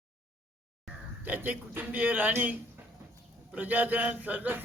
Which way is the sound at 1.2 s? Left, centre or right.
Right.